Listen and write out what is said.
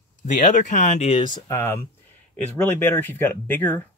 The other kind is really better if you've got a bigger